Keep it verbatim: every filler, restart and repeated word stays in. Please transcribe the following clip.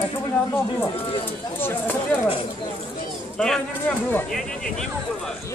Что у меня одно было? Это первое. Второе не мне было. Не-не-не, не ему было.